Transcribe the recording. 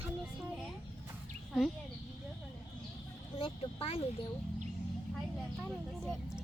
একটু পানি দেও, পানি দিলে।